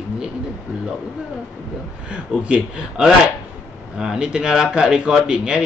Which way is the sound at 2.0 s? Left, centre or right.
Centre.